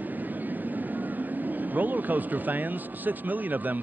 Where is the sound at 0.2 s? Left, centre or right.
Right.